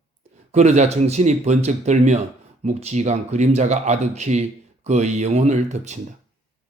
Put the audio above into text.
그러자 정신이 번쩍 들며 묵직한 그림자가 아득히 그의 영혼을 덮친다.